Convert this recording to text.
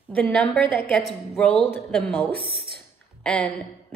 The number that gets rolled the most, and